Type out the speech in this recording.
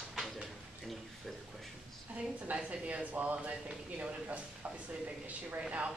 Are there any further questions? I think it's a nice idea as well, and I think, you know, it addresses obviously a big issue right now.